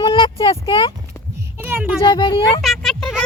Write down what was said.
কেমন লাগছে আজকে পূজায় বেরিয়ে?